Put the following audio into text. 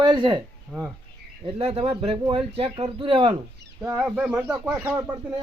Oil છે. હા. એટલે તમારે બ્રેકમાં ઓઇલ ચેક કરતું રહેવાનું. તો હવે ભાઈ, મને તો કોઈ ખબર પડતી નહીં.